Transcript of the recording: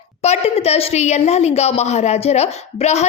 ಪಟ್ಟಣದ ಶ್ರೀ ಯಲ್ಲಾಲಿಂಗ ಮಹಾರಾಜರ ಬೃಹತ್.